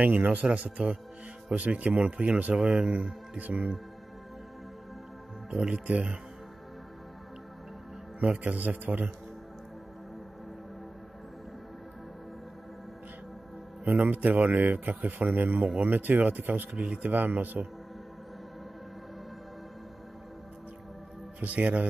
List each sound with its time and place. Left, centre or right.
0.0 s speech: right
0.8 s speech: right
2.5 s speech: centre
5.5 s speech: centre
8.2 s speech: right
13.8 s speech: right
17.1 s speech: right
21.4 s speech: right